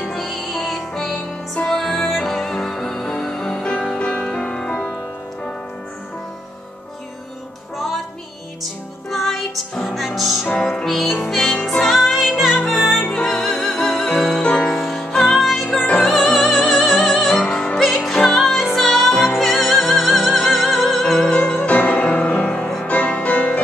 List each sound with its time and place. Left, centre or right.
0.1 s music: centre
9.1 s music: centre
10.6 s music: centre
10.9 s music: centre
14.4 s music: left
14.7 s music: centre
21.5 s music: left